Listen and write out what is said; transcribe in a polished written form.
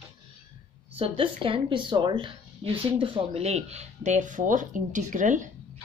So this can be solved using the formulae. Therefore, integral